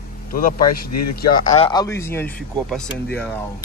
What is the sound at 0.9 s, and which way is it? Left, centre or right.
Speech, left.